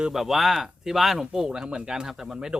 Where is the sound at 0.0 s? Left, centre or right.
Centre.